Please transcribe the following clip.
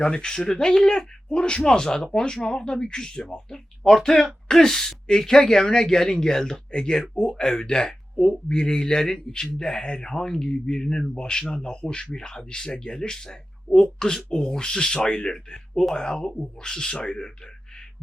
Yani küsülü değiller, konuşmazlardı. Konuşmamak da bir küs demektir. Artı kız erkek evine gelin geldi. Eğer o evde o bireylerin içinde herhangi birinin başına nahoş bir hadise gelirse o kız uğursuz sayılırdı. O ayağı uğursuz sayılırdı.